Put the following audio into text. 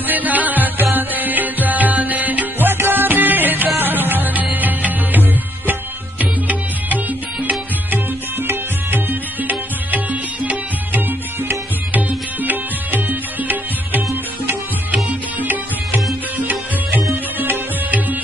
نا دانے دانے، و دانے دانے۔